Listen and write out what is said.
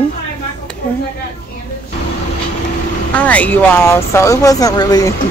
Okay. All right, you all. So it wasn't really